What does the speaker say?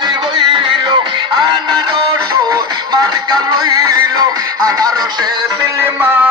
হইল, আনারস মার্কা লইল, আনারসে সিলমা।